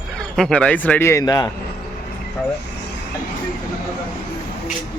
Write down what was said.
Rice ready అయిందా?